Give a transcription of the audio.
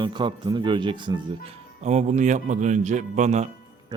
Kalktığını göreceksinizdir. Ama bunu yapmadan önce bana